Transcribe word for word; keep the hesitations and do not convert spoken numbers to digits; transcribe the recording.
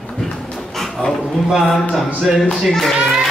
好，我们把掌声献给。